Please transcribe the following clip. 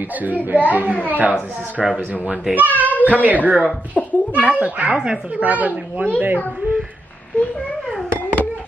YouTube and gave him 1,000 subscribers in one day. Come here, girl. Ooh, not 1,000 subscribers in one day.